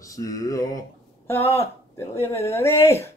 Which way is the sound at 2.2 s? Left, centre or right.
Centre.